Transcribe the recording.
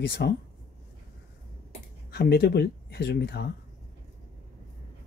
여기서 한 매듭을 해줍니다.